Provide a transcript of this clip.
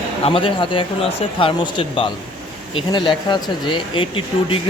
আমাদের হাতে এখন আছে থার্মোস্টেট বাল্ব। এখানে লেখা আছে যে 82 ডিগ্রি।